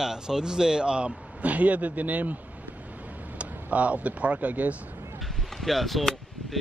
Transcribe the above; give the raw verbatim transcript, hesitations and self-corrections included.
Yeah, so this is a um, here the, the name uh, of the park, I guess. Yeah, so.